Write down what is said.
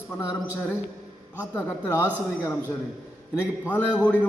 பண்ண ஆரம்பிச்சாரு. பார்த்தா கர்த்தர் ஆசீர்வதிக்க ஆரம்பிச்சாரு. இன்னைக்கு பல கோடி.